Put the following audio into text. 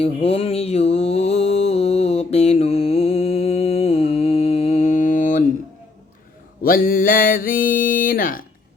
হুম ইউকিনুন। ওয়াল্লাযীনা।